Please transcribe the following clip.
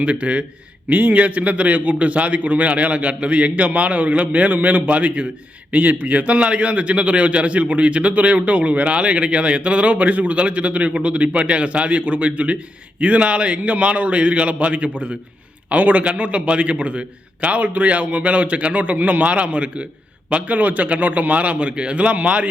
வந்துட்டு நீங்கள் சின்னத்துறையை கூப்பிட்டு சாதி கொடுமை அடையாளம் காட்டினது எங்கள் மாணவர்களை மேலும் மேலும் பாதிக்குது. நீங்கள் இப்போ எத்தனை நாளைக்கு தான் இந்த சின்னத்துறையை வச்சு அரசியல் போடுவீங்க? சின்னத்துறையை விட்டு உங்களுக்கு வேறு ஆளே கிடைக்காத? எத்தனை தடவை பரிசு கொடுத்தாலும் சின்னத்துறையை கொண்டு வந்து நிப்பாட்டி அங்கே சாதியை கொடுமைன்னு சொல்லி இதனால் எங்கள் மாணவர்களோட எதிர்காலம் பாதிக்கப்படுது, அவங்களோட கண்ணோட்டம் பாதிக்கப்படுது. காவல்துறை அவங்க மேலே வச்ச கண்ணோட்டம் இன்னும் மாறாமல் இருக்குது, மக்கள் வச்ச கண்ணோட்டம் மாறாமல் இருக்குது. இதெல்லாம் மாறி.